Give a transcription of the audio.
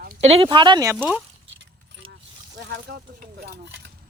এটা কি ফাড়া নি আব্বু? ওই হালকা মতো জানো।